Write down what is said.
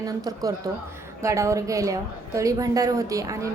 नंतर करतो. गडावर गेल्यावर तळी भंडारी होती आणि.